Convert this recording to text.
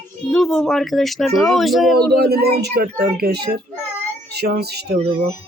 Noob'um arkadaşlar. Daha o yüzden Çocuk noob oldu hadi Leon çıkarttı arkadaşlar. Şans işte bu da bak.